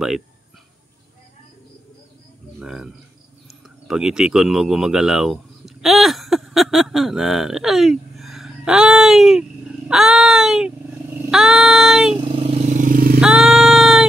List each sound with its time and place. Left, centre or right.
2.6 s child singing: centre
3.4 s speech: centre
11.2 s child singing: centre
12.3 s vehicle: right
13.2 s child singing: centre